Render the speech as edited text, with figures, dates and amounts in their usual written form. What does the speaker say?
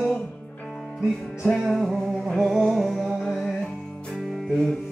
Neath the town hall light, the